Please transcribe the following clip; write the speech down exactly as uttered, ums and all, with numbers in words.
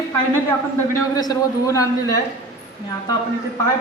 Finally आपण दगडी वगैरे सर्व धुवून आणलेले आहे आणि आता आपण इथे पाय.